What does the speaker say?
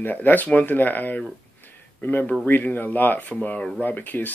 That's one thing that I remember reading a lot from Robert Kiyosaki.